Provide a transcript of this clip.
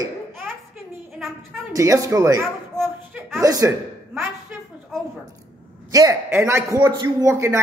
You asking me, and I'm telling you. De-escalate. I was off shift. Listen. My shift was over. Yeah, and I caught you walking out.